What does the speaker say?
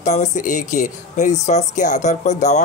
में से एक है। मैं विश्वास के आधार पर दावा।